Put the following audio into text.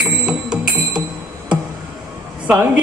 സംഗീ.